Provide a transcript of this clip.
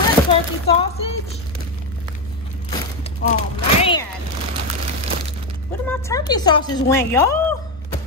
Turkey sausage. Oh man. Where did my turkey sausage went, y'all?